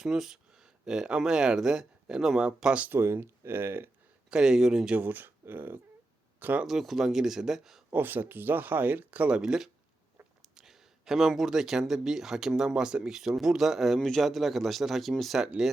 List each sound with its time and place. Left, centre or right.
0.0 s speech: centre
2.9 s speech: right
4.3 s speech: centre
4.9 s speech: right
6.7 s speech: centre
7.9 s speech: right; by 15.7 s centre